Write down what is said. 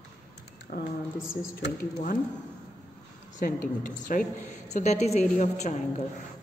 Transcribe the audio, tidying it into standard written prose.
This is 21 centimeters, right? So that is area of triangle.